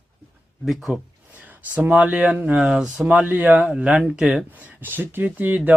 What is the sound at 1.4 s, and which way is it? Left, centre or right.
Speech, centre.